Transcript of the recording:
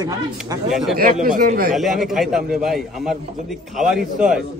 গ্যাসের প্রবলেম আছে, তাহলে আমি খাইতাম রে ভাই। আমার যদি খাওয়ার ইচ্ছা হয়।